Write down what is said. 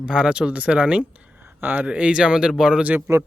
ভাড়া চলতেছে রানিং। আর এই যে আমাদের বড় যে প্লট।